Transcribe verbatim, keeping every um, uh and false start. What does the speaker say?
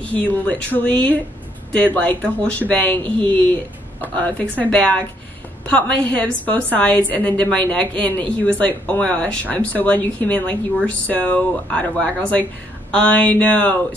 He literally did like the whole shebang. He uh, fixed my back, popped my hips both sides, and then did my neck, and he was like, oh my gosh, I'm so glad you came in, like you were so out of whack. I was like, I know.